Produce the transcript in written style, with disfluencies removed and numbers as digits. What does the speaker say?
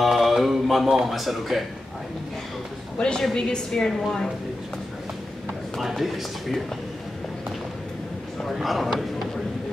My mom, I said okay. What is your biggest fear and why? My biggest fear? I don't know.